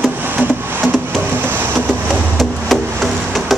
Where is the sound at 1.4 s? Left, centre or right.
Right.